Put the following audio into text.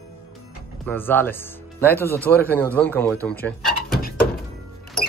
На залез. Най-то затвориха ни отвънка, моето момче.